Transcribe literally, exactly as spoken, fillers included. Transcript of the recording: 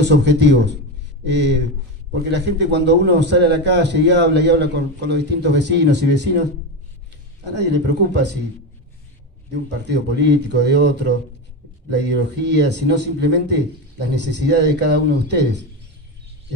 Objetivos. Eh, porque la gente, cuando uno sale a la calle y habla y habla con, con los distintos vecinos y vecinos, a nadie le preocupa si de un partido político, de otro, la ideología, sino simplemente las necesidades de cada uno de ustedes.